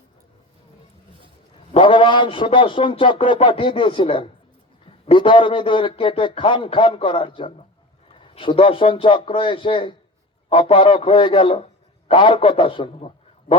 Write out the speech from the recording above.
ভগবান সুদর্শন চক্র পাঠিয়ে দিয়েছিলেন বিধর্মীদের কেটে খান খান করার জন্য। সুদর্শন চক্র এসে অপারক হয়ে গেল, কার কথা শুনবো?